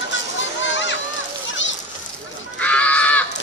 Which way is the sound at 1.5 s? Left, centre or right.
Left.